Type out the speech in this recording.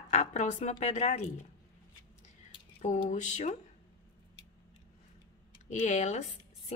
A próxima pedraria. Puxo. E elas se